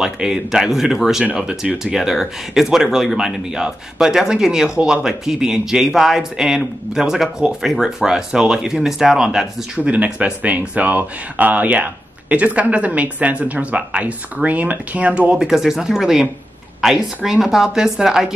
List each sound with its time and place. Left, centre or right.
0.0 s speech: centre
9.8 s speech: right
15.3 s speech: centre